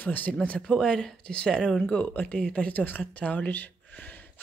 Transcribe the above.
For selv man tager på af det. Det er svært at undgå, og det er faktisk også ret tarveligt.